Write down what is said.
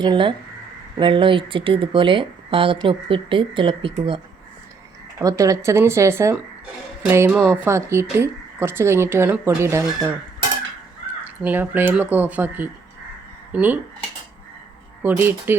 ള്ള വെള്ളം ഒഴിച്ചിട്ട് ഇതുപോലെ പാകത്തിന് ഉപ്പിട്ട് തിളപ്പിക്കുക. അപ്പോൾ തിളച്ചതിന് ശേഷം ഫ്ലെയിം ഓഫാക്കിയിട്ട് കുറച്ച് കഴിഞ്ഞിട്ട് വേണം പൊടി ഇടാൻ കേട്ടോ. അങ്ങനെ ഫ്ലെയിമൊക്കെ ഓഫാക്കി. ഇനി പൊടിയിട്ട്.